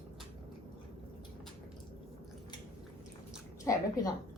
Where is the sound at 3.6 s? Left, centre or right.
Centre.